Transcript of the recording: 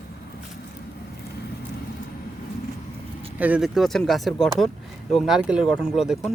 এই যে দেখতে পাচ্ছেন গাছের গঠন এবং নারকেলের গঠনগুলো দেখুন।